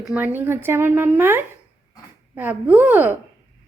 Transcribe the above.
Good morning হচ্ছে আমার মাম্মার বাবু।